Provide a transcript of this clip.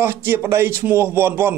ជាប្តីឈ្មោះវ៉នវ៉ុន។